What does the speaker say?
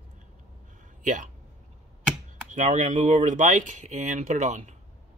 Yeah. So now we're going to move over to the bike and put it on.